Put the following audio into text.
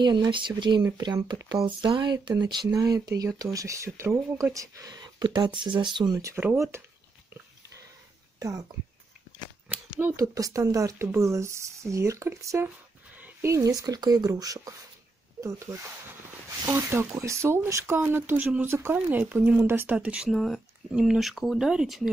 И она все время прям подползает и начинает ее тоже всю трогать, пытаться засунуть в рот. Так, ну тут по стандарту было зеркальце и несколько игрушек. Тут вот такое солнышко, оно тоже музыкальное, по нему достаточно немножко ударить.